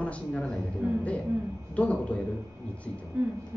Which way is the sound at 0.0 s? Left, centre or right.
Centre.